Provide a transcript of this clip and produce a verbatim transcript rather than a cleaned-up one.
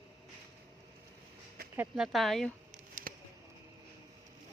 Cut na tayo.